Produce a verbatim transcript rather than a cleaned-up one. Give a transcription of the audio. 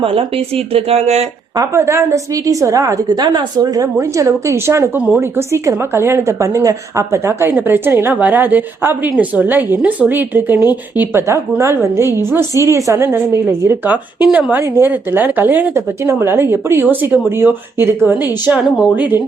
எல்லாம் பேசிட்டு இருக்காங்க. அப்பதான் அந்த ஸ்வீட்டி சொல்றா, அதுக்கு தான் நான் சொல்றேன், முடிஞ்ச அளவுக்கு இஷானுக்கும் மௌலிக்கும் சீக்கிரமா கல்யாணத்தை பண்ணுங்க, அப்பதாக்கா இந்த பிரச்சனை எல்லாம் வராது அப்படின்னு சொல்ல, என்ன சொல்லிட்டு இருக்க நீ, இப்பதான் குணால் வந்து இவ்வளவு சீரியஸான நிலைமையில இருக்கான், இந்த மாதிரி நேரத்துல கல்யாணத்தை பத்தி நம்மளால எப்படி யோசிக்க முடியும், இதுக்கு வந்து இஷானும் மௌலி ரெண்டு.